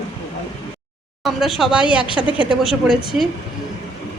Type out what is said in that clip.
আমরা সবাই একসাথে খেতে বসে পড়েছি।